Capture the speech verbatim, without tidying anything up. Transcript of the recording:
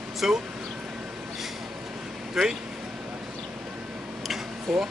Two, three, four.